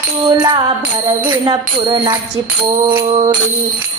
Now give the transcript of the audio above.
तुला भरवीन पुरणाची पोळी.